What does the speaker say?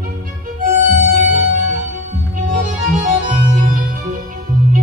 (no speech)